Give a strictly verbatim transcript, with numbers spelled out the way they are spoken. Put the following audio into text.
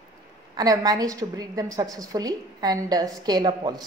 And I've managed to breed them successfully and, uh, scale up also.